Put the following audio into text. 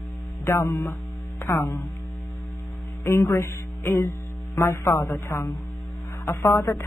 Dumb tongue. English is my father tongue, a father